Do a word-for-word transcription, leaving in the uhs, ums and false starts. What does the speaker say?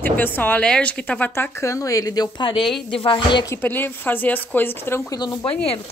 Pessoal alérgico e tava atacando ele. Daí eu parei de varrer aqui pra ele fazer as coisas que tranquilo no banheiro.